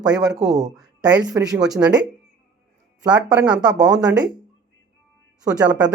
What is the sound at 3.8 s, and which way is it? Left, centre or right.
Speech, centre.